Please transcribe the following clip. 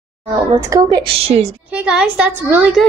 Now let's go get shoes. Okay guys, that's really good.